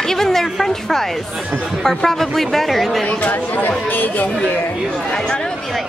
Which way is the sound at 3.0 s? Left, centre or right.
Left.